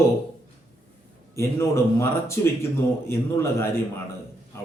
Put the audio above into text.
എന്നോട് മറച്ചു വെക്കുന്നു എന്നുള്ള കാര്യമാണ്.